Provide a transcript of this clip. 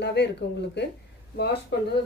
நல்லாவே இருக்குது உங்களுக்கு. வாஷ் பண்ணுறது.